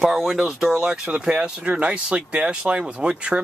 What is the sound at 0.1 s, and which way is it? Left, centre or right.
Speech, centre.